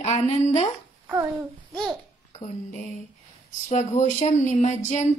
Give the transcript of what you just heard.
Ananda Konde. Konde. Swaghosam nimajjan.